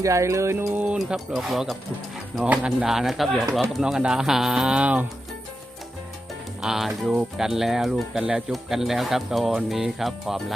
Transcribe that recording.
ใหญ่เลยนู่นครับหยอกล้อกับ น้องอันดานะครับหยอกล้อกับน้องอันดาฮาว รูปกันแล้วรูปกันแล้วจุบกันแล้วครับตอนนี้ครับความ